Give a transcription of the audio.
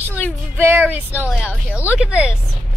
Actually very snowy out here. Look at this.